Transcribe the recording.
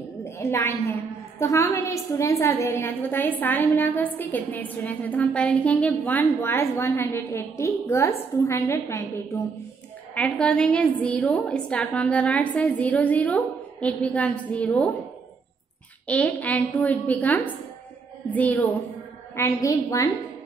Line है। तो how many students are there in, तो बताइए सारे मिलाकर इसके कितने स्टूडेंट्स हैं। तो हम पहले लिखेंगे 1 boys 180, girls 222। Add कर देंगे 0, start from the right side, 0 0 it becomes 0, 8 and 2 it becomes 0 and give 1।